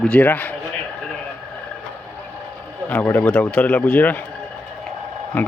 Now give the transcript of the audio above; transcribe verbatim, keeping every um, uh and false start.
ગુજેરા આપણે બધા ઉતારેલા ગુજેરા.